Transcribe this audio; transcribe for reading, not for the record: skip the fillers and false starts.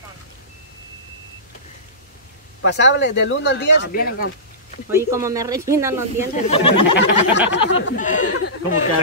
Pasable, del 1 al 10. Oye, cómo me rechinan los dientes. Como que.